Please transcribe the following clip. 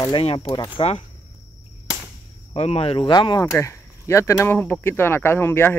La leña por acá. Hoy madrugamos, aunque ya tenemos un poquito en la casa un viaje.